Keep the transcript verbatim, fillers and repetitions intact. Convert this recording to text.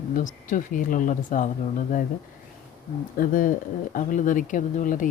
നൊസ്റ്റു ഫീലുള്ളൊരു സാധനമാണ്. അതായത് അത് അവൽ നനയ്ക്കുക എന്ന് വളരെ.